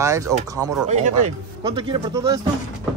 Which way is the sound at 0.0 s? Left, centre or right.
Centre.